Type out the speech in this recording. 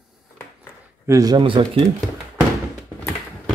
Vejamos aqui.